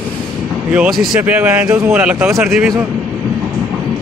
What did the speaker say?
ये वो शीशे पे है जो उसमें वो ना लगता होगा सर्दी भी इसमें।